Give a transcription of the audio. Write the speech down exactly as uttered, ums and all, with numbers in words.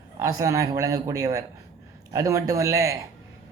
ஆசானாக விளங்கக்கூடியவர். அது மட்டுமல்ல.